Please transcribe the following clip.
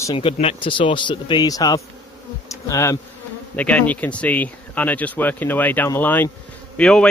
And good nectar source that the bees have. Again, you can see Anna just working her way down the line. We always